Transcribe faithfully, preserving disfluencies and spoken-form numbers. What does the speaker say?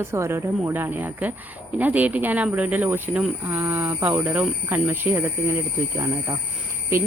ദിവസം ഓരോരോ മൂഡാണ് ഇയാൾക്ക്. പിന്നെ അത് കഴിഞ്ഞിട്ട് ഞാൻ അമ്പിടുവിന്റെ ലോഷനും പൗഡറും കൺമഷിയും അതൊക്കെ ഇങ്ങനെ എടുത്ത് വയ്ക്കുകയാണ് കേട്ടോ. പിന്നെ.